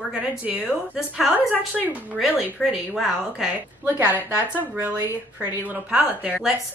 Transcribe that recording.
We're gonna do, this palette is actually really pretty. Wow, okay. Look at it. That's a really pretty little palette there. Let's